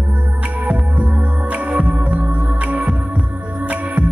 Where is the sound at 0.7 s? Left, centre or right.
Right.